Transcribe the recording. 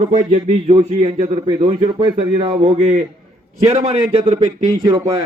रुपये, जगदीश जोशी यांच्यातर्फे 200 रुपये, सर्जीराव भोगे चेअरमन यांच्यातर्फे 300 रुपये.